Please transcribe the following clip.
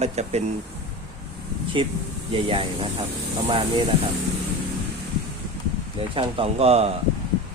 ก็จะเป็น ชิปใหญ่ ๆ นะครับ ประมาณนี้นะครับ เดี๋ยวช่างตองก็